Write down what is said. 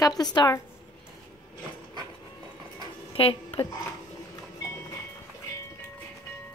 Up the star. Okay, put.